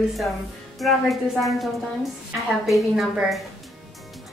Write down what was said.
Some graphic design sometimes. I have baby number.